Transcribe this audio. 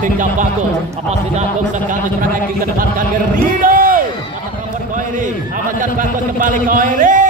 Yang bagus, apa tidak Agung sekali serangan Eki kedepankan Gerido. Atas nomor Koiri, amankan bagus kembali Koiri.